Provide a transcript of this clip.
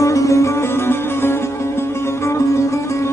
(no speech)